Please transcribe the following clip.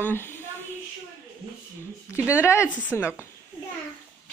Тебе нравится, сынок? Да.